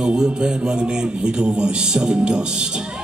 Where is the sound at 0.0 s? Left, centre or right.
Centre.